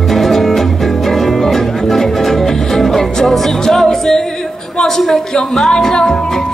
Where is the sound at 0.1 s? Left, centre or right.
Centre.